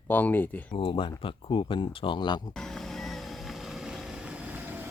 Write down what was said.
ปองนี่ติโอ้บ้านพักครูเพิ่นสองหลัง